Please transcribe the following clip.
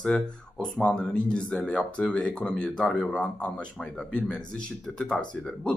Osmanlı'nın İngilizlerle yaptığı ve ekonomiye darbe vuran anlaşmayı da bilmenizi şiddetle tavsiye ederim. Bu